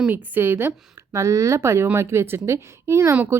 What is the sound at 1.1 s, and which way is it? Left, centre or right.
A woman's voice, right.